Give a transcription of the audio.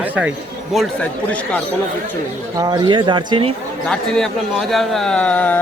Size. Bold size, পরিষ্কার, কোনো কিচ্ছু নেই। আর ইয়ে দারচিনি? দারচিনি আপনার 9000।